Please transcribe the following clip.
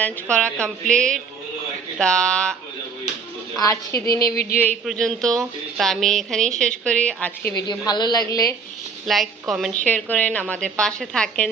Lunch করা complete. তা আজকে দিনে ভিডিও এই পর্যন্ত। তা আমি এখানেই শেষ করি। আজকে ভিডিও ভালো লাগলে like, comment, share করেন, আমাদের পাশে থাকেন।